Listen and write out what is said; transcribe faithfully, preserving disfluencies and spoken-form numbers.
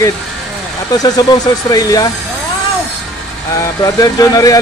Ato sa subong sa Australia. Wow! Ah, Brother John Ariel.